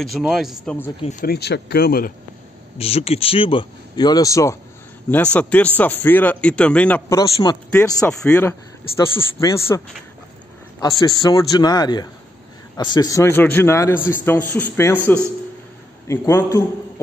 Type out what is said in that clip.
De nós estamos aqui em frente à Câmara de Juquitiba e olha só, nessa terça-feira e também na próxima terça-feira está suspensa a sessão ordinária. As sessões ordinárias estão suspensas enquanto